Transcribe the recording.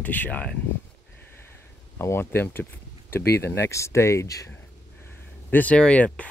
To shine. I want them to be the next stage. This area